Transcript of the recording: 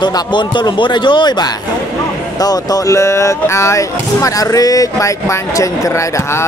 ទៅ14ទល់9អាយយបាទតោតលើកឲ្យស្មាត់អារីកបែកបាំងចេញក្រៅទៅហើយ។